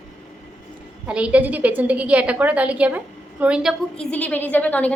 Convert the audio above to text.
তাহলে এটা যদি পেছন থেকে গিয়ে অ্যাটাক করে, তাহলে কী হবে? ক্লোরিনটা খুব ইজিলি বেরিয়ে যাবে, কারণ এখানে।